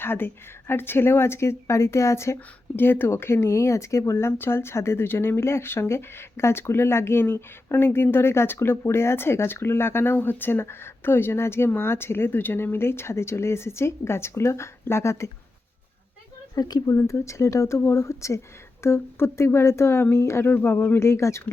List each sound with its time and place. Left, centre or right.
0.0 s speech: left
16.6 s speech: left
17.1 s speech: left
20.5 s speech: left
21.1 s speech: left